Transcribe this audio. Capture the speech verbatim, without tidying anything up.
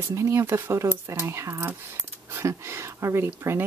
Many of the photos that I have already printed.